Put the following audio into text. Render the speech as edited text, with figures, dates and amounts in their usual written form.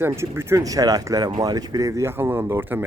Deyirəm ki, bütün şəraitlərə malik bir evdir. Yaxınlığında orta.